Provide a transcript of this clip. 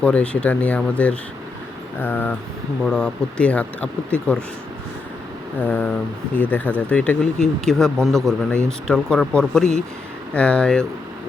করে সেটা নিয়ে আমাদের বড় আপত্তিকর ইয়ে দেখা যায়। তো এটাগুলি কীভাবে বন্ধ করবেন? ইনস্টল করার পরপরই।